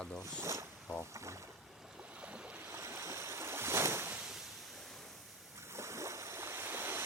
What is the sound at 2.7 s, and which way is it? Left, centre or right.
Waves, right.